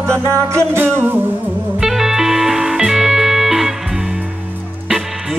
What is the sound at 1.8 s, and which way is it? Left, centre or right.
Music, centre.